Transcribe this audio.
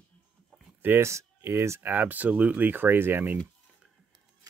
This is absolutely crazy. I mean,